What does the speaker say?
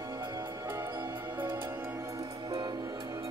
(no speech)